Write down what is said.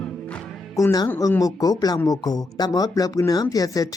Kung nang ung Mukuk plang Mukuk, dam ot plep knam phia se.